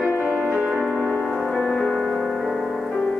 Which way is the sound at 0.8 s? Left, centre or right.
Centre.